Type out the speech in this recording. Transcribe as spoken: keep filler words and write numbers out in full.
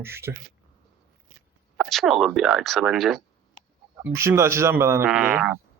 İşte. Açma olurdu ya açsa bence. Şimdi açacağım ben hani kuleyi. Hmm.